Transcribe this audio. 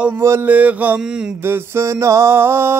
اول حمد ثنا۔